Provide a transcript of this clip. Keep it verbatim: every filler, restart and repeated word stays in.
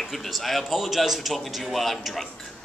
Goodness, I apologize for talking to you while I'm drunk.